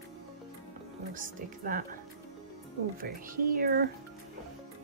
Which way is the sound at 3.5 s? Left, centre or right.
Right.